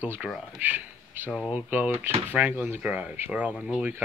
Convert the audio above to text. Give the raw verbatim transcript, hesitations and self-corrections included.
Garage. So we'll go to Franklin's garage, where all my movie cars.